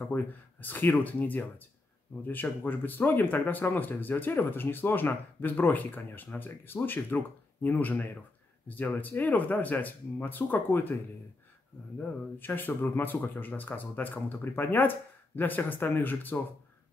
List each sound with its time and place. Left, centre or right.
0.1 s speech: left
12.0 s speech: left